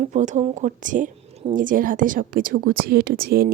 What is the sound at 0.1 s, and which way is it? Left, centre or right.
Speech, right.